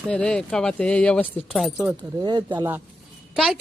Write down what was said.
नाही रे, कवा ते व्यवस्थित ठेवायचं होतं रे त्याला. काय?